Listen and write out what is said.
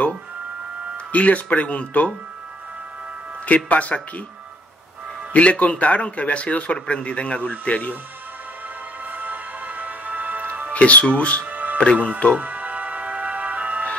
Y les preguntó: ¿qué pasa aquí? Y le contaron que había sido sorprendida en adulterio. Jesús preguntó: